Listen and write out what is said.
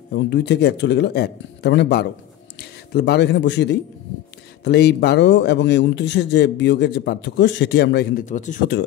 এবং 2 থেকে 1 চলে গেল 1, তার মানে 12। তাহলে 12 এখানে বসিয়ে দিই। তাহলে এই 12 এবং এই 29-এর যে বিয়োগের যে পার্থক্য সেটি আমরা এখানে দেখতে পাচ্ছি 17।